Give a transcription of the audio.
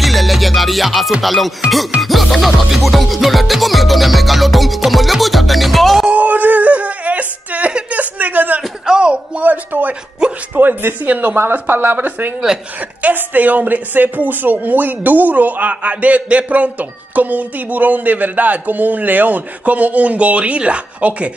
Le llegaría a su talón. No, no, no, tiburón, no le tengo miedo ni a megalodón. ¿Cómo le voy a tener miedo? Oh, this nigga, oh, estoy diciendo malas palabras en inglés. Este hombre se puso muy duro de pronto, como un tiburón de verdad, como un león, como un gorila. Ok.